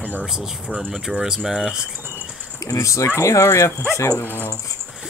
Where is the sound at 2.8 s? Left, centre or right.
Left.